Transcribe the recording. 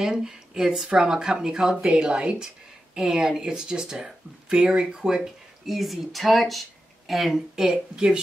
It's from a company called Daylite, and it's just a very quick, easy touch, and it